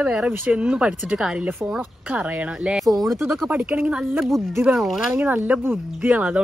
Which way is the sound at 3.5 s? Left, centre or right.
Centre.